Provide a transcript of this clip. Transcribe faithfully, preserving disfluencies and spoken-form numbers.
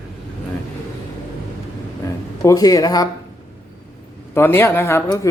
นะ นะโอเคนะครับ ตอนนี้นะครับก็คือ